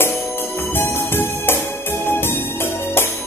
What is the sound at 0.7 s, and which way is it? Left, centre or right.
Music, left.